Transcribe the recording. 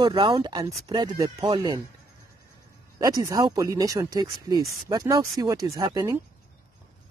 Round and spread the pollen. That is how pollination takes place. But now see what is happening.